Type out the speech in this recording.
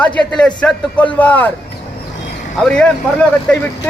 ராஜ்யத்திலே சேர்த்துக் கொள்வார். அவர் ஏன் பரலோகத்தை விட்டு?